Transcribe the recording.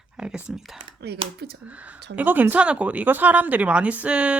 알겠습니다. 이거 예쁘지 않아? 이거 괜찮을 것 같아. 이거 사람들이 많이.